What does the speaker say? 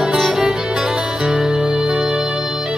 Dankscheen.